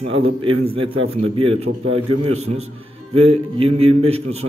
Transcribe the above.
Alıp evinizin etrafında bir yere toprağa gömüyorsunuz ve 20-25 gün sonra